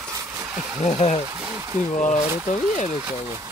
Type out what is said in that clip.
Ty vole, ono to vyjede, kámo.